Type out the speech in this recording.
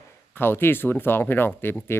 เข้าที่ 02 พี่น้องเต็มเต็ม